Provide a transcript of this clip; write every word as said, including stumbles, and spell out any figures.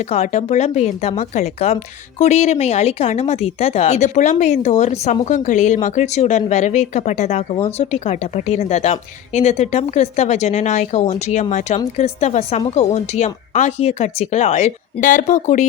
காட்டும் புலம்பெயர்ந்த மக்களுக்கு குடியுரிமை அளிக்க அனுமதித்தது. இது புலம்பெயர்ந்தோர் சமூகங்களில் மகிழ்ச்சியுடன் வரவேற்கப்பட்டதாகவும் சுட்டிக்காட்டப்பட்டிருந்தது. இந்த திட்டம் கிறிஸ்தவ ஜனநாயக ஒன்றியம் மற்றும் கிறிஸ்தவ சமூக ஒன்றியம் ஆகிய கட்சிகளால் டர்போ குடி.